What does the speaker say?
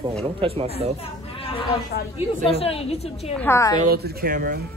Phone. Don't touch my stuff. You can post it on your YouTube channel. Hi. Say hello to the camera.